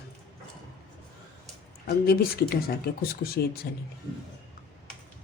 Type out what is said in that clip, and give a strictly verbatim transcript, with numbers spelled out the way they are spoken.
अगदी बिस्किटासारखे खुसखुशीत झालेले.